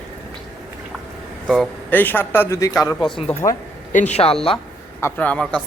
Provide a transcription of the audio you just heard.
তো এই শার্টটা যদি কারোর পছন্দ হয় ইনশাআল্লাহ আপনারা আমার কাছ।